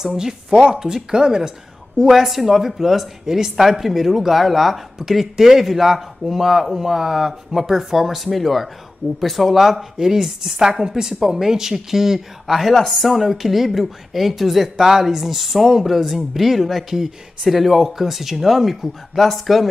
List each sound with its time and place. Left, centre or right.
0.1 s speech: centre
2.0 s speech: centre